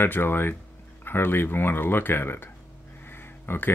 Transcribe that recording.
Fragile, I hardly even want to look at it. Okay.